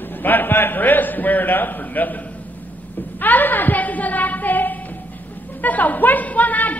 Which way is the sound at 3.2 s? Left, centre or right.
Left.